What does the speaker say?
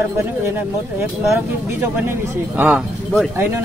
એને મોટો એક મારો બીજો બનેવી છે. હા, બોલ. એનું.